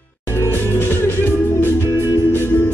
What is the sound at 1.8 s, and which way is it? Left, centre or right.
Music, right.